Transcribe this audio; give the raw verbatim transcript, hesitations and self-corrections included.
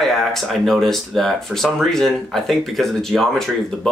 Axe, I noticed that for some reason, I think because of the geometry of the bow,